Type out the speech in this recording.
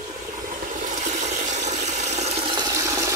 (no speech)